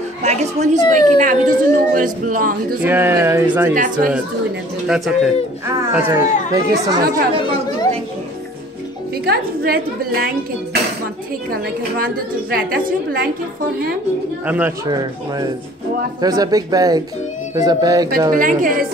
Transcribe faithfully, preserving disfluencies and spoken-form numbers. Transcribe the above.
But I guess when he's waking up, he doesn't know where it's belong. He doesn't know where, Yeah, yeah, he's not used to so that's why it. he's doing it. That's okay. That's okay. Thank you so much. No problem. About the blanket. We got red blanket, big one, thicker, like a rounded red. That's your blanket for him? I'm not sure. My, there's a big bag. There's a bag. But blanket is.